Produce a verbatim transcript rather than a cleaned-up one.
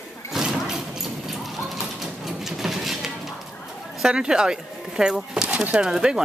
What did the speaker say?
Center to, oh, the table. The center of the big one.